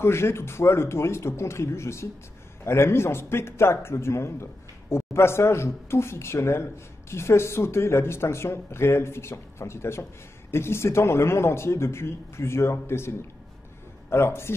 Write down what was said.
Cogez, toutefois, le touriste contribue, je cite, à la mise en spectacle du monde, au passage tout fictionnel qui fait sauter la distinction réelle-fiction, fin de citation, et qui s'étend dans le monde entier depuis plusieurs décennies. Alors, si